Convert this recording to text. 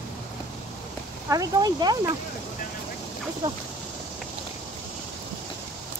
Are we going there now? Let's go.